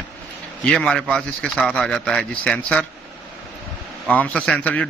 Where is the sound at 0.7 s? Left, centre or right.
Centre.